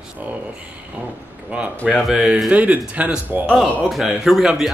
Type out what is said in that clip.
Oh, oh God. We have a faded tennis ball. Oh, okay. Here we have the